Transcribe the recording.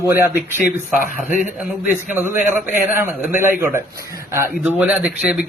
Sir എന്ന് ഉദ്ദേശിക്കുന്നത് വേറെ പേരാണ്, എന്തായാലും ആയിക്കോട്ടെ. ഇതുപോലെ അധിക്ഷേപിക്കുന്ന.